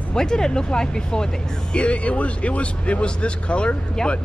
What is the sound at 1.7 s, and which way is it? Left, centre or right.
Speech, left.